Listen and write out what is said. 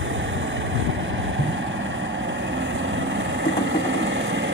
(no speech)